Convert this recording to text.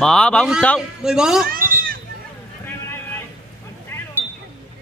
Bỏ bóng tốt. 14.